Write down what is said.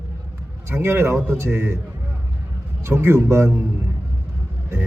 작년에 나왔던 제 정규 음반.